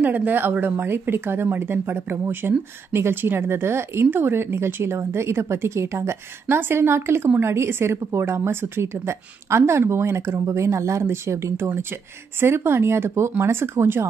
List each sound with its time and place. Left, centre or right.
0.0 s a woman's voice: right